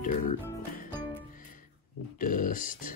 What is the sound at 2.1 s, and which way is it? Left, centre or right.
Grunt, left.